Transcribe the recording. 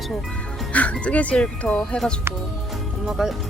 저 뜨개질부터 해가지고 엄마가.